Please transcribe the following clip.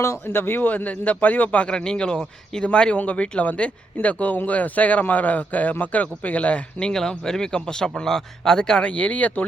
இந்த பதிவை பார்க்குற நீங்களும் இது மாதிரி உங்கள் வீட்டில் வந்து இந்த உங்கள் சேகரமாகிற மக்கிற குப்பைகளை நீங்களும் வெர்மி கம்போஸ்ட்டாக பண்ணலாம். அதுக்கான எளிய தொழில்.